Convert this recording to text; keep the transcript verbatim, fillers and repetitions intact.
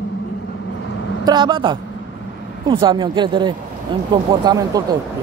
Treaba ta. Cum să am eu încredere în comportamentul tău?